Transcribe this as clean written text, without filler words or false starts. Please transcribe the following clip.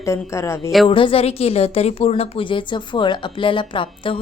करावे. एवढं जरी केलं तरी पूर्ण पूजेचं फळ आपल्याला प्राप्त.